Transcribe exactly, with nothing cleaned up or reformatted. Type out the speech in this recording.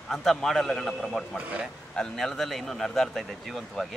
ಅಂಥ ಮಾಡೆಲ್ಗಳನ್ನ ಪ್ರಮೋಟ್ ಮಾಡ್ತಾರೆ. ಅಲ್ಲಿ ನೆಲದಲ್ಲೇ ಇನ್ನೂ ನಡೆದಾಡ್ತಾ ಇದೆ ಜೀವಂತವಾಗಿ.